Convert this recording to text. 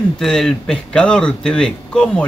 Del Pescador TV, ¿cómo